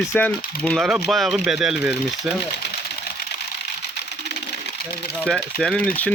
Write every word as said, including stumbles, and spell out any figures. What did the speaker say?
Sen bunlara bayağı bedel vermişsin. Evet. Sen, senin için.